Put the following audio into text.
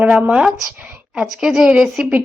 মাছ। আজকে যে রেসিপি।